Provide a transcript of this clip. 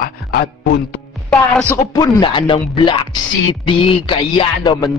At punto para sa koponan ng Black City. Kaya naman.